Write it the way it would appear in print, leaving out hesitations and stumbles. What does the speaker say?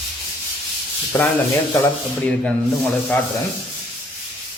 இப்போ நான் இந்த மேல் தளம் எப்படி இருக்குன்னு உங்களுக்கு காட்டுறேன்.